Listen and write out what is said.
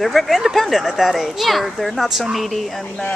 They're very independent at that age. Yeah. They're not so needy, and